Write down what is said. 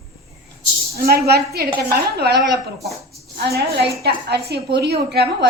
அந்த மாதிரி வறுத்து எடுக்கிறதுனால அந்த வளவளப்பு இருக்கும். அதனால் லைட்டாக அரிசியை பொரிய விட்டுறாமல்.